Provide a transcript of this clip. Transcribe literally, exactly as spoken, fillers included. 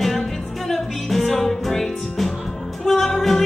And it's gonna be so great. We'll have a really